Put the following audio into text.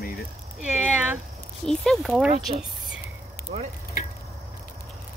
Eat it. Yeah. He's so gorgeous. Want it?